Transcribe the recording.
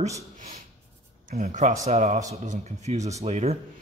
I'm going to cross that off so it doesn't confuse us later.